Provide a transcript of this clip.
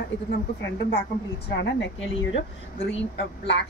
ഇത് നമുക്ക് ഫ്രണ്ടും ബാക്കും പ്ലീറ്റഡ് ആണ്. നെക്കിൽ ഈ ഒരു ഗ്രീൻ ബ്ലാക്ക്.